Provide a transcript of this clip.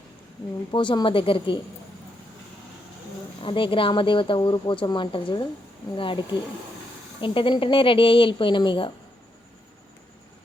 పోచమ్మ దగ్గరికి. అదే గ్రామ దేవత ఊరు పోచమ్మ అంటారు చూడు, ఇంకా ఆడికి వెంటనే రెడీ అయ్యి వెళ్ళిపోయినాం ఇక.